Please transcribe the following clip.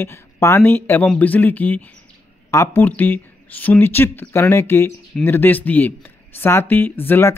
पानी एवं बिजली की आपूर्ति सुनिश्चित करने के निर्देश दिए। साथ ही जिला।